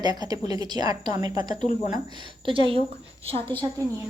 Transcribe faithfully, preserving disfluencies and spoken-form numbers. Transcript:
দেখাতে ভুলে গেছি, আর তো আমের পাতা তুলবো না। তো যাই হোক, সাথে সাথে নিয়ে।